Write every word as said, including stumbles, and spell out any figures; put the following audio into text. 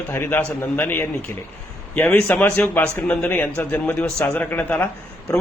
हरिदास नंदाने यांनी केले. यावेळी समाजसेवक भास्कर नंदने यांचा जन्मदिवस साजरा करण्यात आला. प्रमुख.